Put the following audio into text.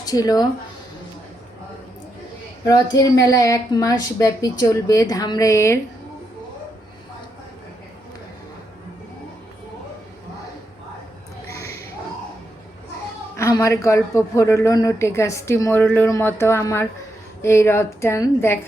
ছিল। রথের মেলা এক মাস ব্যাপী চলবে ধামরাইয়ের। আমার গল্প ফোরলো নোটে গাছটি মরলোর মতো আমার এই রথটান দেখা।